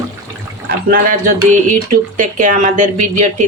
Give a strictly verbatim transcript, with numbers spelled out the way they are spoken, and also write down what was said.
আপনারা যদি ইউটিউব থেকে আমাদের ভিডিওটি।